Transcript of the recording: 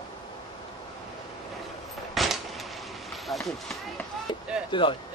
Did I?